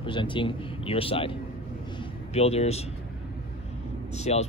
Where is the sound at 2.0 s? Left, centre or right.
Left.